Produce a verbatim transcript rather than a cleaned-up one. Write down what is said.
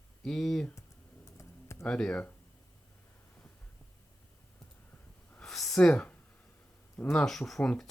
І area. Все. Нашу функцію.